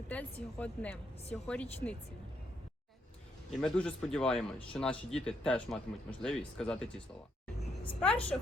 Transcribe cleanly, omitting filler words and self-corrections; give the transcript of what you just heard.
З його днем, з його річницею. І ми дуже сподіваємось, що наші діти теж матимуть можливість сказати ці слова. Спершу.